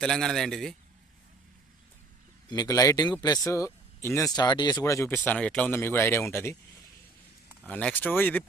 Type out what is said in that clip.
తెలంగాణదే అండి ఇది. మీకు lighting plus engine start చేసి కూడా చూపిస్తాను, ఎట్లా ఉందో మీకు కూడా ఐడియా ఉంటుంది. నెక్స్ట్ ఇది.